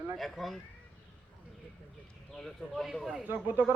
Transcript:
এখন তোমাদের চোখ বন্ধ করো। চোখ বন্ধ।